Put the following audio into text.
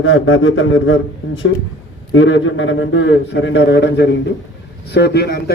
బాధ్యతలు నిర్వహించి ఈరోజు మన ముందు సరెండర్ అవ్వడం జరిగింది. సో దీని అంత.